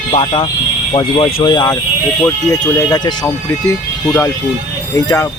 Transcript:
বাটা বজবজ হয়ে, আর ওপর দিয়ে চলে গেছে সম্প্রীতি উড়ালপুল। এইটা।